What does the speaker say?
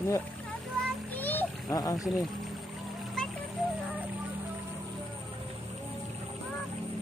Yuk. Satu lagi. Sini.